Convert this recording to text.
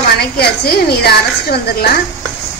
வணக்கியாச்சு. நீ இதை அரைச்சிட்டு வந்துடலாம்.